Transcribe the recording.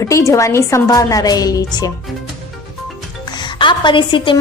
ઘટી જવાની સંભાવના રહેલી છે. આ પરિસ્થિતિમાં.